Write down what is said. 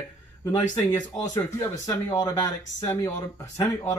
The nice thing is also if you have a semi-automatic, semi-auto